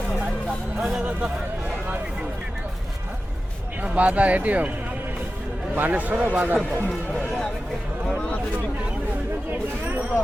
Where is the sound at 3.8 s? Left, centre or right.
Right.